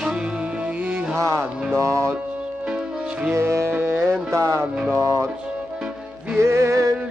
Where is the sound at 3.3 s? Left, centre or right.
Right.